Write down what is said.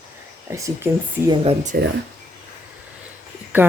As you can see, ഞാൻ കാണിച്ചു തരാം.